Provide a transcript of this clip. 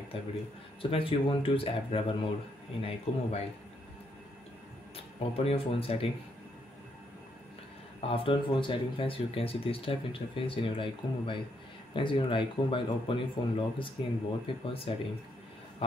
The video. So friends, you want to use app driver mode in iQOO mobile. Open your phone setting. After phone setting, friends, you can see this type interface in your iQOO mobile. Friends, in your iQOO mobile, open your phone lock screen wallpaper setting.